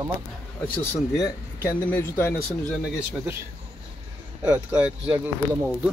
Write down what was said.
Zaman açılsın diye kendi mevcut aynasının üzerine geçmedir. Evet, gayet güzel bir uygulama oldu.